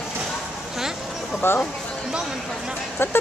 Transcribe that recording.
Ha? Kabaw? Ba man pa na. Kanta.